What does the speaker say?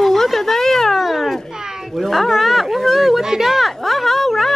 Look at there. All right, woohoo, what you got? Oh, all right.